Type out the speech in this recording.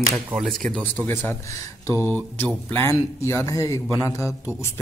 था कॉलेज के दोस्तों के साथ। तो जो प्लान याद है एक बना था, तो उस।